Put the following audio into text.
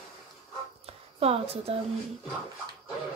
Warte, dann.